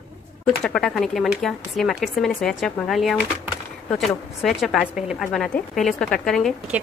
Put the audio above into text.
कुछ चटपटा खाने के लिए मन किया, इसलिए मार्केट से मैंने सोया चाप मंगा लिया हूँ। तो चलो सोया चाप आज बनाते हैं। पहले उसका कट करेंगे। देखिए।